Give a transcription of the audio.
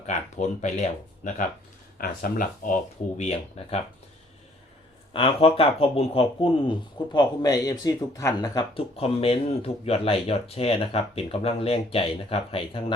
กาศผลไปแล้วนะครับสำหรับอภูเวียงนะครับ ขอกราบขอบบุญขอบคุณคุณพ่อคุณแม่ FC ทุกท่านนะครับ ทุกคอมเมนต์ทุกยอดไลค์ยอดแชร์นะครับ เป็นกำลังแรงใจนะครับให้ทั้ง